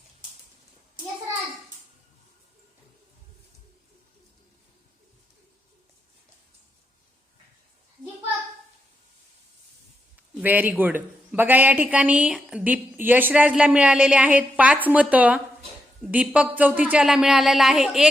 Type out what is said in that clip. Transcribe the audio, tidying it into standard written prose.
Yashraj. Deepak. Very good. बघा, या ठिकाणी यशराजला मिळालेले आहेत 5 मतं, दीपक चौथीच्याला मिळालेला आहे.